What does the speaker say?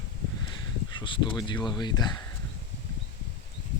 Що з того діла вийде.